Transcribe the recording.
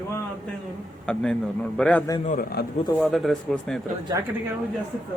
1500. 1500 ನೋಡಿ, ಬರೀ 1500. ಅದ್ಭುತವಾದ ಡ್ರೆಸ್ಗಳು ಸ್ನೇಹಿತರೆ. ಜಾಕೆಟ್ಗೆ ಜಾಸ್ತಿ.